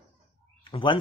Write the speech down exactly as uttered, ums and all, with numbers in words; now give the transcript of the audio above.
One.